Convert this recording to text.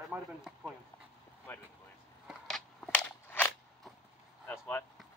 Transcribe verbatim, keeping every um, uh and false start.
It might have been Clint's. Might have been Clint's. That's what?